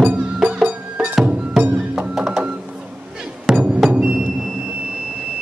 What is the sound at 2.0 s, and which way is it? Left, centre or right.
Music, centre.